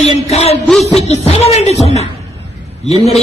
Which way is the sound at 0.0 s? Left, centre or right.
Left.